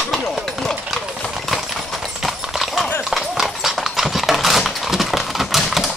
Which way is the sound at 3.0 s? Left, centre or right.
Centre.